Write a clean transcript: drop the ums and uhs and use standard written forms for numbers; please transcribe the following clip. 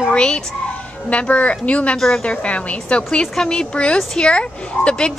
Great new member of their family. So please come meet Bruce here, the big